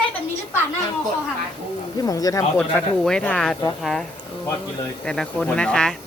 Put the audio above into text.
แบบนี้หรือเปล่าหน้างอคอหัก พี่หมงจะทำป่นปลาทูให้ทานนะคะ ทอดกินเลย แต่ละคนนะคะ